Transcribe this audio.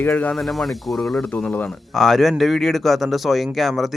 കഴുകാൻ തന്നെ മണിക്കൂറുകൾ എടുത്തു എന്നുള്ളതാണ്. ആരും എന്റെ വീഡിയോ എടുക്കാത്തതുകൊണ്ട് സ്വയം ക്യാമറ.